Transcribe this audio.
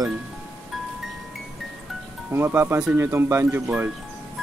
Kung mapapansin nyo itong banjo bolt,